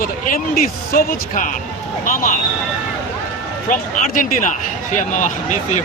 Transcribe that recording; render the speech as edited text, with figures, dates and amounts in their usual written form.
MD সবুজ খান মামা from Argentina. শিয়া মামা, মিস you.